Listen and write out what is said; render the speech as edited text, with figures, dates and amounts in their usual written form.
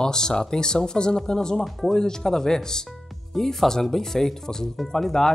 Nossa atenção fazendo apenas uma coisa de cada vez. E fazendo bem feito, fazendo com qualidade.